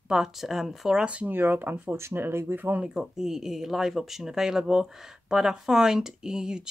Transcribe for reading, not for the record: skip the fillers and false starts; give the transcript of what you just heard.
But for us in Europe, unfortunately, we've only got the live option available. But I find you